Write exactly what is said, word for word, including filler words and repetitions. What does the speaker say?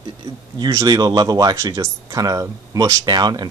usually the leather will actually just kinda mush down and